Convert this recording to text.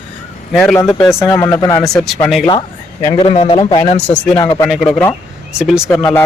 நேரில் வந்து பேசுங்க, முன்ன பின்ன அனுசரித்து பண்ணிக்கலாம். எங்கேருந்து வந்தாலும் ஃபைனான்ஸ் வசதி நாங்கள் பண்ணி கொடுக்குறோம். சிபில் ஸ்கோர் நல்லா.